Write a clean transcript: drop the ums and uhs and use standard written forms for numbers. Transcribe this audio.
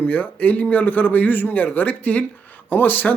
Ya. 50 milyarlık arabaya 100 milyar garip değil. Ama sen